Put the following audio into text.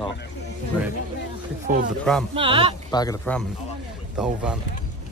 Mate, full of the pram, bag of the pram, and the whole van.